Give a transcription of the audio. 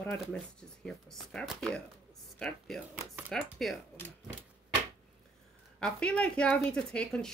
What are the messages here for Scorpio? Scorpio, Scorpio. I feel like y'all need to take control.